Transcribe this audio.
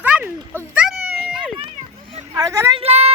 Ozan, Ozan. Arkadaşlar.